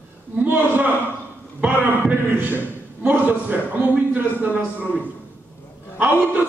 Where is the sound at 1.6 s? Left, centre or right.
Right.